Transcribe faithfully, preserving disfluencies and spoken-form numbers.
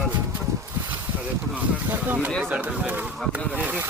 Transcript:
అది ఎప్పుడు? ఇదే.